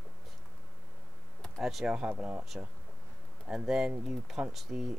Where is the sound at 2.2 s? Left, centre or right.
Right.